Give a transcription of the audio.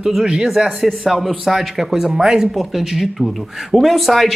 Todos os dias é acessar o meu site, que é a coisa mais importante de tudo. O meu site